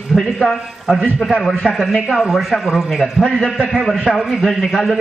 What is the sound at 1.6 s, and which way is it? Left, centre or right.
Speech, left.